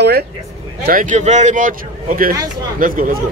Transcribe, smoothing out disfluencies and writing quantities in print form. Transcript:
Thank you very much. Okay, let's go, let's go.